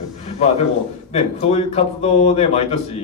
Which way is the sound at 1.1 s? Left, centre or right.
Centre.